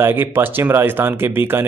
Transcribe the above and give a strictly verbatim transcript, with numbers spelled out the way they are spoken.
कि पश्चिम राजस्थान के बीकानेर।